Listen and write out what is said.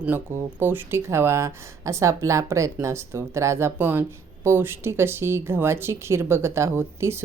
नको, पौष्टिक हवा असा आपला प्रयत्न असतो. तर आज आपण पौष्टिक अशी गव्हाची खीर बघत आहोत, ती.